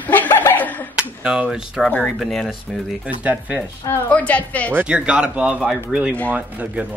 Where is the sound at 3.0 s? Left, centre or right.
Centre.